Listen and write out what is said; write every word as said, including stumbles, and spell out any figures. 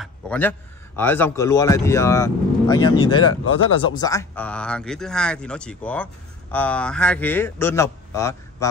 Bà con nhé. Đấy, dòng cửa lùa này thì uh, anh em nhìn thấy là nó rất là rộng rãi. Ở hàng ghế thứ hai thì nó chỉ có uh, hai ghế đơn độc. Đó, và.